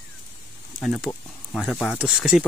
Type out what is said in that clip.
Ano po, mga sapatos. Kasi